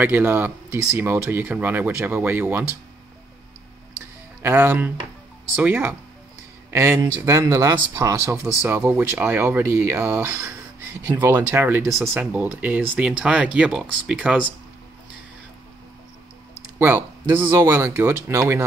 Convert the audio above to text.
Regular DC motor, you can run it whichever way you want. So yeah. And then the last part of the servo, which I already involuntarily disassembled, is the entire gearbox, because, well, this is all well and good. Now we